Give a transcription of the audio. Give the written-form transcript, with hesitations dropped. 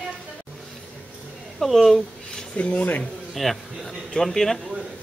Hello. Good morning. Yeah. Do you want to be in it?